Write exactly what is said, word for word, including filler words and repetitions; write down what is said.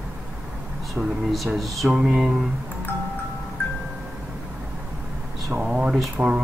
So let me just zoom in. So all these four.